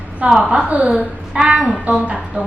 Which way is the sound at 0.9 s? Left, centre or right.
Centre.